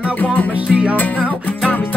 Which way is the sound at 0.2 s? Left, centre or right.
Left.